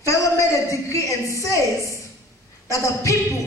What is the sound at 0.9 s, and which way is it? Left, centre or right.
Speech, left.